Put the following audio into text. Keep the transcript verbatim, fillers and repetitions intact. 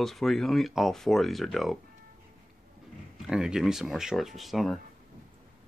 For you, homie. All four of these are dope. I need to get me some more shorts for summer.